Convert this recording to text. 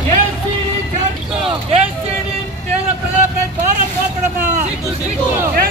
ACD పేద ప్రజలపై భారం మోపడమా?